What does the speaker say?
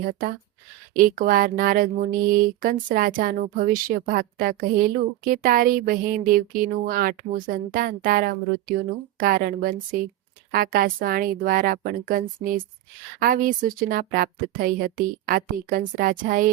હતા. એકવાર નારદ મુનિએ કંસ રાજાનું ભવિષ્ય ભાગતા કહેલું કે તારી બહેન દેવકીનું આઠમું સંતાન તારા મૃત્યુનું કારણ બનશે. આકાશવાણી દ્વારા પણ કંસને આવી સૂચના પ્રાપ્ત થઈ હતી. આથી કંસ રાજાએ